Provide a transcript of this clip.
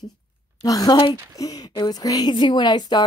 Like, it was crazy when I started.